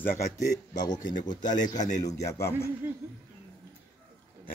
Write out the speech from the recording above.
Ezalaka te bakokende kotala ye kaka na elongi ya pamba.